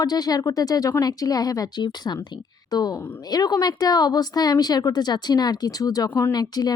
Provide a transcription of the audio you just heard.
পর্যায়ে শেয়ার করতে চাই যখন actually I have achieved something. তো এরকম একটা অবস্থায় আমি শেয়ার করতে চাচ্ছি না আর কিছু, যখন অ্যাকচুয়ালি।